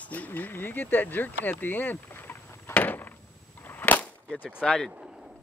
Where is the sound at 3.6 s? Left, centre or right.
Left.